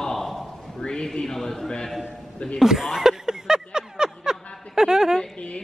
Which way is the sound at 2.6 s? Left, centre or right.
Centre.